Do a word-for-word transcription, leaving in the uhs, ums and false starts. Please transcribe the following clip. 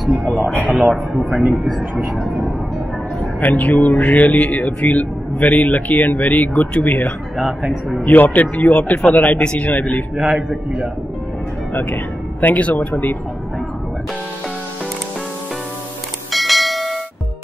Me a lot, a lot to finding this situation. And you really feel very lucky and very good to be here. Yeah, thanks for you. You opted, you opted for the right decision, I believe. Yeah, exactly. Yeah. Okay. Thank you so much, Mandeep. Thank you. Bye.